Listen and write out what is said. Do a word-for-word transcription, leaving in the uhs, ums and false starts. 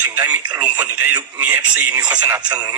ถึงได้มีลุงพลถึงได้มี FC มีคนสนับสนุน